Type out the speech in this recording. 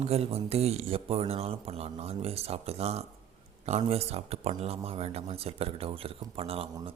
ஆண்கள் வந்து எப்போ வேணும்னாலும் பண்ணலாம். நான்வெஜ் சாப்பிட்டு தான், நான்வெஜ் சாப்பிட்டு பண்ணலாமா வேண்டாமான்னு சில பேருக்கு டவுட் இருக்கும். பண்ணலாம், ஒன்றும்.